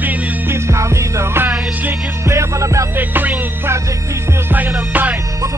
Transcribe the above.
In this bitch call me the man. Slickest players all about that green. Project P still slanging them things.